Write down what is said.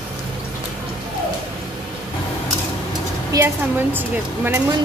पियासा मोनसिगोन, माने।